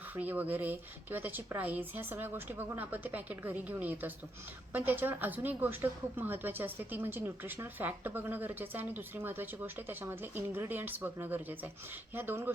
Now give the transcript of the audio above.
Free वगैरे किंवा त्याची प्राईस, ह्या सगळ्या गोष्टी बघून आपण ते पॅकेट घरी घेऊन येत असतो. पण त्याच्यावर अजून एक गोष्ट खूप महत्त्वाची असते, ती म्हणजे न्यूट्रिशनल फॅक्ट बघणं गरजेचं आहे आणि दुसरी महत्त्वाची गोष्ट आहे त्याच्यामधले इन्ग्रेडियंट्स बघणं गरजेचं आहे. ह्या दोन गोष्टी.